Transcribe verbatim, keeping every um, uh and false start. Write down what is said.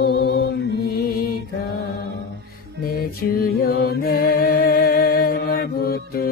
내 주여 내 발 붙들.